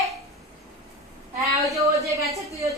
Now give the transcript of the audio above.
হ্যাঁ, ওই যে ও যে গেছে, তুইও।